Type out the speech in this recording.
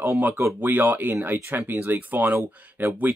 Oh my God, we are in a Champions League final. You know, we